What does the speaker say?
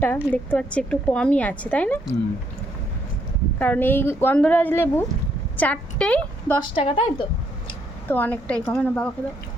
দেখতে পাচ্ছি একটু কমই আছে, তাই না? কারণ এই গন্ধরাজ লেবু চারটেই 10 টাকা, তাই তো? তো অনেকটাই কমে না, বাবাকে দাও।